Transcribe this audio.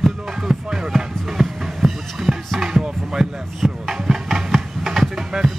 The local fire dancers, which can be seen over my left shoulder. I think Madam